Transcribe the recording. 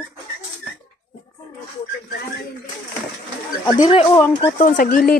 Adire oh ang kuton sa gilid.